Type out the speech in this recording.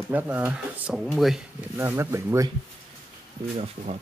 1m60 đến 1m70 đi là phù hợp.